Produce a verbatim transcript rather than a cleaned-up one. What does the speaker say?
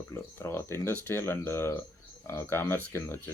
తర్వాత industrial and commerce కింద వచ్చేసి.